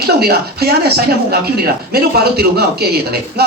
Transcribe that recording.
လုပ်နေတာ၊ ဘုရားနဲ့ဆိုင်တဲ့အမှု ငါပြုနေတာ၊ မင်းတို့ ဘာလို့ ဒီလို ငါ့ကို ကဲ့ရဲ့တယ်လဲ။ ငါ့